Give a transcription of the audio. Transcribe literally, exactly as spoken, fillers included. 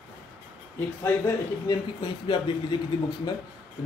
एक साइज है एक एक नियम की, कहीं से भी आप देख लीजिए किसी बुक्स में। तो।